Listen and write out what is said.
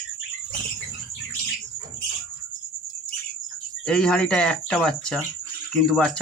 এই হাঁড়িটা একটা বাচ্চা, কিন্তু বাচ্চা।